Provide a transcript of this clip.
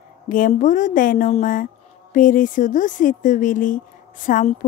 ගැඹුරු දැනුම, පිරිසුදු සිතුවිලි.